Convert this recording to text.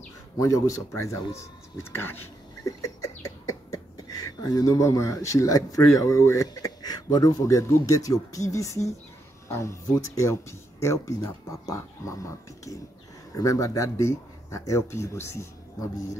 When you go surprise her with cash. And you know, mama, she like prayer well, well. But don't forget, go get your PVC and vote LP. LP na Papa, Mama, Pikin. Remember that day, na LP you go see, not be.